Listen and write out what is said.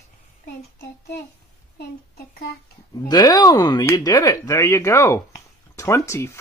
23, 24. Down! You did it. There you go. 24.